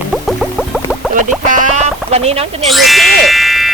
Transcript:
สวัสดีครับ วันนี้น้องจูเนียร์อยู่ที่